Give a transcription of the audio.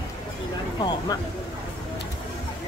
หอมอ่ะ